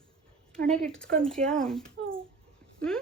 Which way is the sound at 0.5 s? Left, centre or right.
Centre.